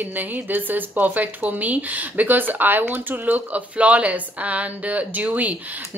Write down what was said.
नहीं, this is perfect for me because I want to look flawless and dewy.